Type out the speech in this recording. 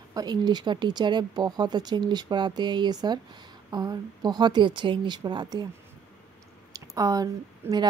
और इंग्लिश का टीचर है, बहुत अच्छे इंग्लिश पढ़ाते हैं ये सर, और बहुत ही अच्छे इंग्लिश पढ़ाते हैं। और मेरा।